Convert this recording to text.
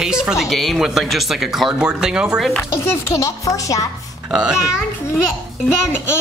Case for the game with like just like a cardboard thing over it. It says Connect 4 shots. Bound them.